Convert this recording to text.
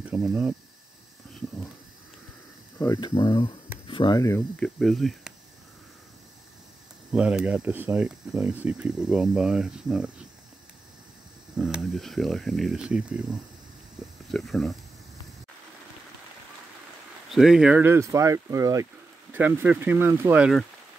Coming up, so probably tomorrow, Friday, I'll get busy. Glad I got this site because I can see people going by. It's not, I just feel like I need to see people. But that's it for now. See, here it is, 5 or like 10, 15 minutes later.